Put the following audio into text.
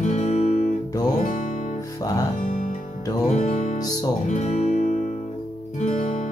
Do, fa, do, so.